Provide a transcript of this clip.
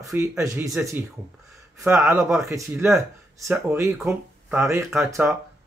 في أجهزتكم. فعلى بركة الله سأريكم طريقة.